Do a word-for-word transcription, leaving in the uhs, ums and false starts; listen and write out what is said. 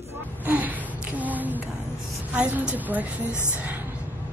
Good morning, guys. I just went to breakfast.